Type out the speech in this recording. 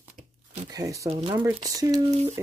Okay, so number 2